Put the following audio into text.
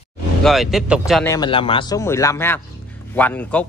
Rồi tiếp tục cho anh em mình là mã số 15 ha. Hoành cốt.